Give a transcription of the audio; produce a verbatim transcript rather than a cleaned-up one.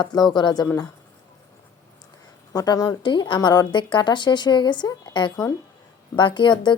পাতলাও করা যাবে না। মোটামুটি আমার অর্ধেক কাটা শেষ হয়ে গেছে, এখন বাকি অর্ধেক।